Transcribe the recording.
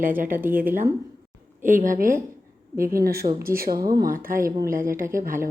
লেজাটা দিয়ে দিলাম। এইভাবে বিভিন্ন সবজি সহ মাথা এবং লেজাটাকে ভালো।